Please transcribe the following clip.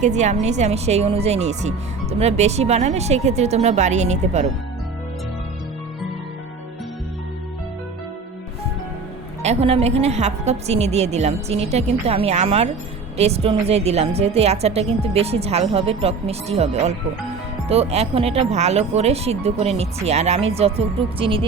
KG আম নিয়েছি, আমি সেই অনুযায়ী নিয়েছি। তোমরা বেশি বানালে সেক্ষেত্রে তোমরা বাড়িয়ে নিতে পারো। এখন আমি এখানে হাফ কাপ চিনি দিয়ে দিলাম। চিনিটা কিন্তু আমি আমার টেস্ট অনুযায়ী দিলাম, যেহেতু এই আচারটা কিন্তু বেশি ঝাল হবে, টক মিষ্টি হবে অল্প। তো এখন এটা ভালো করে সিদ্ধ করে নিচ্ছি। আর আমি যতটুকু চিনি দিয়ে